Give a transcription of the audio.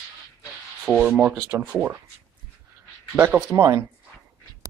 For Marcus turn 4. Back off to mine.